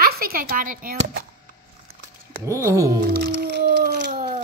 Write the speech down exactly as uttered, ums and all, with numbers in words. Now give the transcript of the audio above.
I think I got it now. Ooh. Whoa.